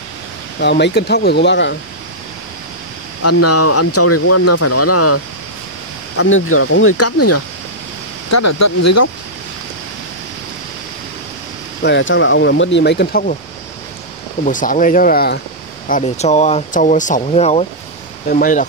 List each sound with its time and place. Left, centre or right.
0.6 s speech: left
3.2 s speech: left
8.3 s speech: left
11.8 s speech: left
14.4 s speech: left
15.9 s speech: left